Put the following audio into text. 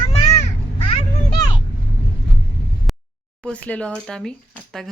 पोचलेलो आहोत आम्ही आत्ता.